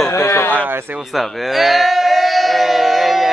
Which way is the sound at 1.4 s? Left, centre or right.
Centre.